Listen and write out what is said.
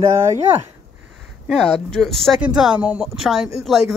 Yeah, second time I'm trying, like.